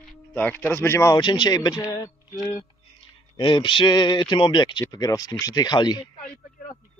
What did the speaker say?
Tak, teraz będzie małe cięcie i będzie przy tym obiekcie pegerowskim, przy tej hali.